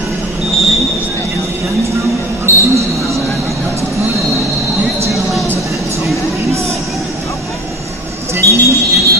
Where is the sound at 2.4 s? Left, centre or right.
Right.